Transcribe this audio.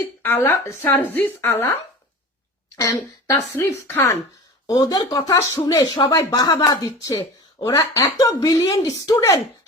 Sarjis Alam and Tasrif Khan, ওদের কথা শুনে সবাই বাহাবা দিচ্ছে। ওরা এত ব্রিলিয়েন্ট স্টুডেন্ট।